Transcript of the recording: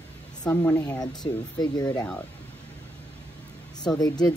Someone had to figure it out. So they did.